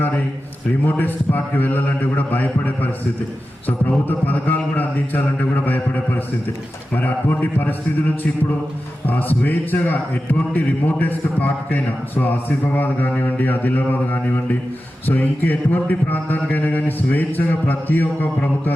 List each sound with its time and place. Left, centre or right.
0.9 s a man's voice: left